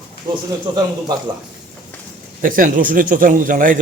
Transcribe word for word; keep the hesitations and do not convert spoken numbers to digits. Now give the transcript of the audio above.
রসুনের চোচার মতো পাতলা, দেখছেন? রসুনের চোচার মতো চামড়া। এই।